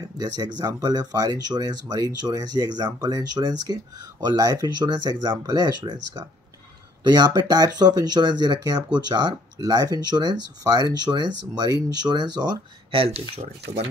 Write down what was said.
जैसे एग्जांपल है fire insurance, marine insurance, ये एग्जांपल है इंश्योरेंस के, और life insurance example है एश्योरेंस का। तो यहाँ पे types of insurance दे रखे हैं आपको चार, life insurance, fire insurance, marine insurance और हेल्थ इंश्योरेंस। तो वन।